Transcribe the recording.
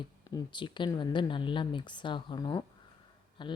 Chicken வந்து நல்லா mix ஆகணும். நல்லா.